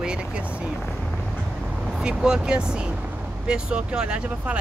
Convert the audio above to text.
Ele aqui assim, ó. Ficou aqui assim. Pessoa que olhar já vai falar,